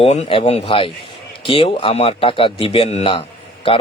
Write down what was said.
বোন এবং ভাই কেউ আমার টাকা দিবেন না। কারণ।